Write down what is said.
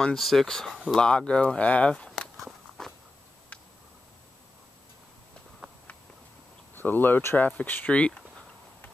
16 Lago Ave. It's a low traffic street.